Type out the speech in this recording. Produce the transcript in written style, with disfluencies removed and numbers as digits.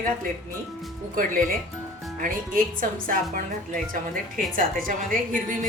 घातलेत मी उकडलेले आणि एक चमचा आपण घातला याच्यामध्ये ठेचा, त्याच्यामध्ये हिरवी.